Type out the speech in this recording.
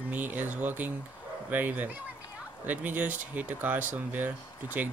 Me is working very well. Let me just hit a car somewhere to check.